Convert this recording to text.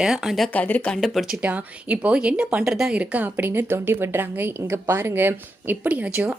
அந்த கதிர் கண்டுபிடிச்சிட்டான், இப்போ என்ன பண்றதா இருக்கா அப்படின்னு தோண்டி விடுறாங்க. இங்க பாருங்க, எப்படியாச்சும்.